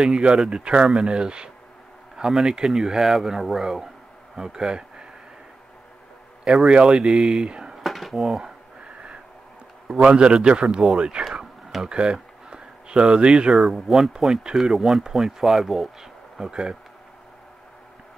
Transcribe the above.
Thing you got to determine is how many can you have in a row. Okay. Every LED runs at a different voltage. Okay. So these are 1.2 to 1.5 volts. Okay.